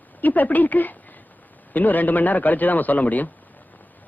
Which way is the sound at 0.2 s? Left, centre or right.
Left.